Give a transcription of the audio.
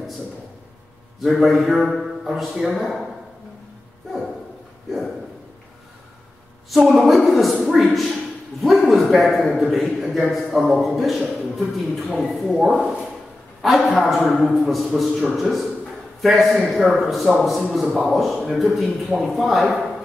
Simple. Does everybody here understand that? Good, good. So in the wake of this breach, Zwingli was back in a debate against a local bishop. In 1524, icons were removed from the Swiss churches, fasting and clerical celibacy was abolished, and in 1525,